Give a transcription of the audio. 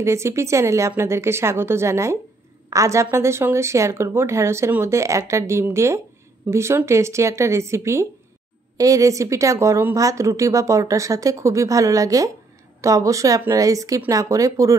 Recipe চ্যানেলে আপনাদেরকে স্বাগত জানাই। আজ আপনাদের সঙ্গে শেয়ার করব ঢেঁড়সের মধ্যে একটা ডিম দিয়ে ভীষণ টেস্টি একটা রেসিপি। এই রেসিপিটা গরম ভাত, রুটি বা পরোটার সাথে খুবই ভালো লাগে। তো অবশ্যই আপনারা স্কিপ না করে পুরো